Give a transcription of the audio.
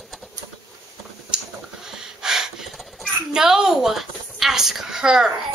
No! Ask her.